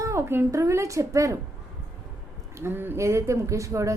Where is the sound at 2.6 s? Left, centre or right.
Right.